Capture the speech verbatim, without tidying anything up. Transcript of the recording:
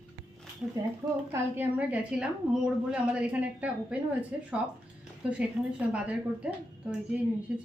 তো দেখো, কালকে আমরা গেছিলাম মোড় বলে আমাদের এখানে একটা ওপেন হয়েছে শপ, তো সেখানে বাজার করতে। তো এই যে নিয়ে এসেছি।